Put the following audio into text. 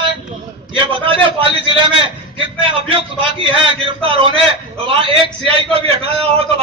ये बता दे पाली जिले में कितने अभियुक्त बाकी हैं गिरफ्तार होने, वहां एक सीआई को भी हटाया हो तो।